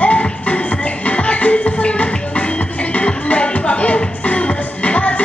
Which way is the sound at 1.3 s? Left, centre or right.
Left.